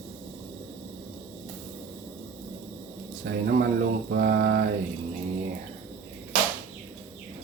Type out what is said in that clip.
ใส่น้ำมันลงไปนี่